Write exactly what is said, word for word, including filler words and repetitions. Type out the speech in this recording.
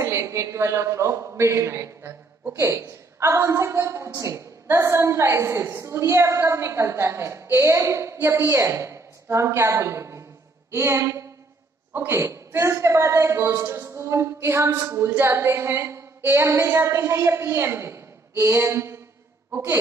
लेके twelve O clock mid night तक। Okay, अब हमसे कोई पूछे the sun rises, सूर्य अब कब निकलता है, ए एम या पी एम, तो हम क्या बोलेंगे, A M. Okay, फिर उसके बाद है goes to school, कि हम स्कूल जाते हैं, ए एम में जाते हैं या पी एम में, A M. Okay.